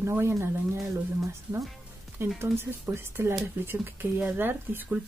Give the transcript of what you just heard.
No vayan a dañar a los demás, ¿no? Entonces, pues esta es la reflexión que quería dar. Disculpen.